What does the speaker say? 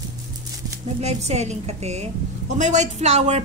Nag-live selling ka, te. O may white flower.